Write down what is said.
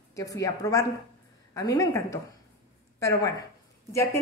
Que fui a probarlo. A mí me encantó. Pero bueno, ya tiene.